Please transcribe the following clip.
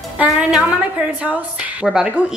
And now I'm at my parents' house. We're about to go